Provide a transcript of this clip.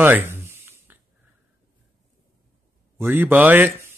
Will you buy it?